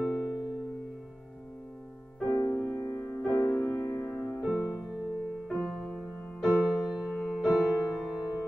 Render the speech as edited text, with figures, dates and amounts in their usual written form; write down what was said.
(no speech)